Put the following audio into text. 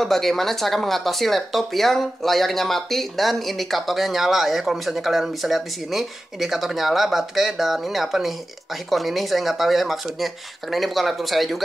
Bagaimana cara mengatasi laptop yang layarnya mati dan indikatornya nyala ya. Kalau misalnya kalian bisa lihat di sini, indikator nyala, baterai, dan ini apa nih ikon ini saya nggak tahu ya maksudnya, karena ini bukan laptop saya juga.